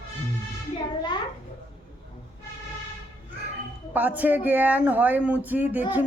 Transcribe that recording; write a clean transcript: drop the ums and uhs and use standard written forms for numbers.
পাছে জ্ঞান হয় মুচি দেখি।